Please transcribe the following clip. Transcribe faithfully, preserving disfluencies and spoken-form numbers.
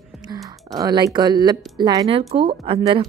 Like lip liner को अंदर।